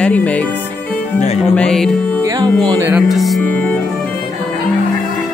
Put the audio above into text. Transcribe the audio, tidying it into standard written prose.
Daddy makes. Yeah, or made. Yeah, I want it. I'm just.